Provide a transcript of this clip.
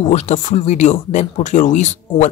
Watch the full video, then put your voice over.